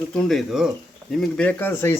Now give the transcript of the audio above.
ತುಂಡು ಇದು ನಿಮಗೆ ಬೇಕಾದ ಸೈಜ್.